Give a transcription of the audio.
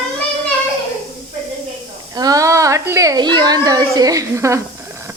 હા, એટલે ઈ વાંધો છે.